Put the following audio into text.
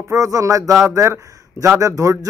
প্রয়োজন নাই, যাদের যাদের ধৈর্য।